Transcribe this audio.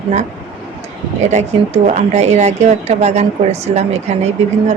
না। এটা কিন্তু আমরা এর আগেও একটা বাগান করেছিলাম, এখানে বিভিন্ন।